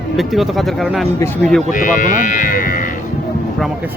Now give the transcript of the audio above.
ব্যক্তিগত কাজের কারণে আমি বেশি ভিডিও করতে পারবো না, আপনারা আমাকে।